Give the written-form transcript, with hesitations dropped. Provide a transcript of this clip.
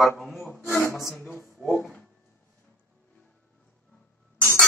Agora vamos acender o fogo.